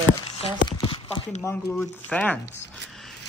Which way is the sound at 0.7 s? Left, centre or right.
Centre.